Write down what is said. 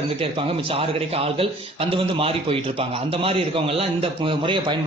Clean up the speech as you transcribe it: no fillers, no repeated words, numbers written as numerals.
இருந்துட்டே இருப்பாங்க. மிச்சம் 6 கடைக்கு ஆள்கள் வந்து வந்து மாறி போயிட்டு இருப்பாங்க. அந்த மாதிரி இருக்கவங்க எல்லாம் இந்த முறையை பயன்படுத்தி.